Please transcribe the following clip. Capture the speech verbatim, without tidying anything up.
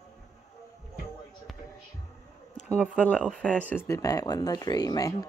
I love the little faces they make when they're dreaming.